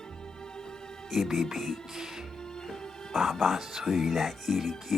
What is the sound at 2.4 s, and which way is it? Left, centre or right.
Music, left.